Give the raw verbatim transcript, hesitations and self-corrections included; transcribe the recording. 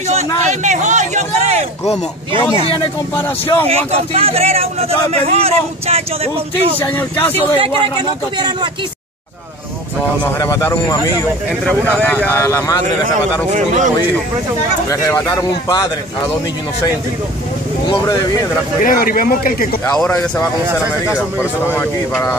El mejor, yo creo. ¿Cómo? ¿Cómo? No tiene comparación, El Juan Castillo. compadre era uno de los mejores muchachos de justicia en el caso de Juan si usted cree que no Ramón tuviéramos aquí. Nos, nos arrebataron un amigo, entre una de ellas, a, a la madre le arrebataron su único hijo, le arrebataron un padre a dos niños inocentes, un hombre de bien de la comunidad. Gregory, vemos que el que... Ahora ya se va a conocer la medida, por eso estamos aquí, para...